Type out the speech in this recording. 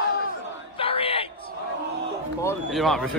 Bury it! You might be.